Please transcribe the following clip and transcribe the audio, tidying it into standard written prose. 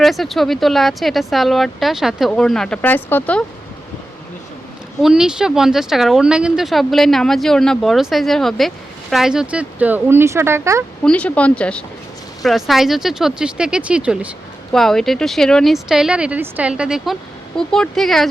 ড্রেসের ছবি তোলা আছে। এটা সালোয়ারটা, সাথে ওড়নাটা। প্রাইস কত? 1950 টাকার। ওড়না কিন্তু সবগুলোই নামাজি ওড়না, বড় সাইজের হবে। প্রাইস হচ্ছে 1900 টাকা, 1950। সাইজ হচ্ছে 36 থেকে 46। ওয়াও, এটা একটু শেরওয়ানি স্টাইল। আর এটার স্টাইলটা দেখুন, উপর থেকে।